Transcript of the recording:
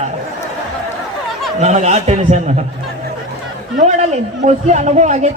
ನನಗ ಆ ಟೆನ್ಷನ್. ನೋಡಲ್ಲಿ, ಮೋಸ್ಟ್ಲಿ ಅನುಭವ ಆಗೈತಿ.